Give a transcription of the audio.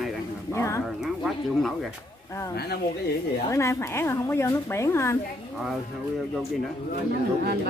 Nắng quá chịu không nổi rồi. Nãy nó mua cái gì hả? Bữa nay khỏe rồi, không có vô nước biển hả anh? Vô gì nữa.